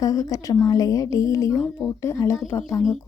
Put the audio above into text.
கட்டுற மாலையை டெய்லியும் போட்டு அழகு பார்ப்பாங்க.